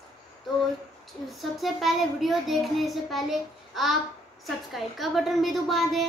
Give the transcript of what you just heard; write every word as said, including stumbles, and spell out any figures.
तो सबसे पहले वीडियो देखने से पहले आप सब्सक्राइब का बटन भी दबा दें।